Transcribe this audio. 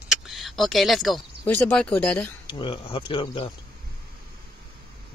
Okay, let's go. Where's the barcode, Dada? Well, I have to get out of that.